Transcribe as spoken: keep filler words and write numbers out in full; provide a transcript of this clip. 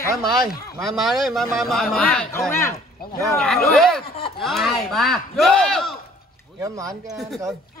Mời mời mời mời đi, mời mời mời mời. Hai ba. Vô. Vô mời anh anh Cường.